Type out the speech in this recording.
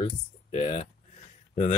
Yeah. And